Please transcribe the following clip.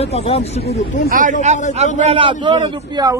Agora no segundo turno, a governadora do Piauí.